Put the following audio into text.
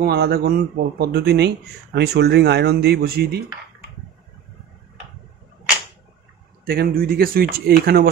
আলাদা কোনো পদ্ধতি নেই, আমি সোল্ডারিং আয়রন দিয়েই বসিয়ে দিই। এখানে দুই দিকে সুইচ, এইখানে।